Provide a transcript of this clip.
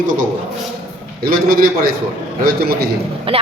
কবর। এগুলো হচ্ছে নদীর পাড়ে স্পট, এটা হচ্ছে মতিঝিল। মানে।